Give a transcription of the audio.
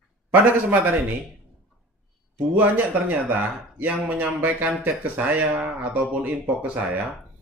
Pada kesempatan ini, banyak ternyata yang menyampaikan chat ke saya ataupun info ke saya.